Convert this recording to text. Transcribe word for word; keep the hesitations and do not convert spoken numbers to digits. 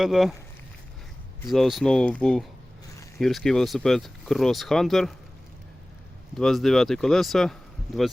За основу був гірський велосипед Cross Hunter, двадцять дев'ять колеса,